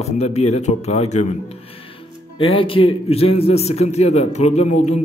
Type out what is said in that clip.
Bir yere toprağa gömün. Eğer ki üzerinizde sıkıntı ya da problem olduğunu